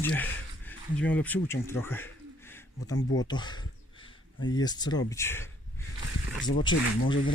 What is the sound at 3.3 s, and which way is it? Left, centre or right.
Speech, centre.